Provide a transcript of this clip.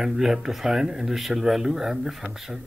And we have to find initial value and the function.